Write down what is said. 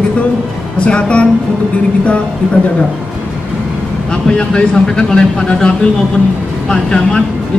Itu kesehatan untuk diri kita, kita jaga. Apa yang tadi disampaikan oleh Pak Danramil maupun Pak Camat.